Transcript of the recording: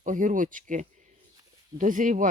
Огірочки дозрівають.